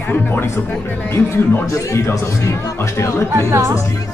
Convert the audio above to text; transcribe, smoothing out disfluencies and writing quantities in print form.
Full body support gives you not just 8 hours of sleep, ಅಷ್ಟೇ ಅಲ್ಲ, great hours of sleep.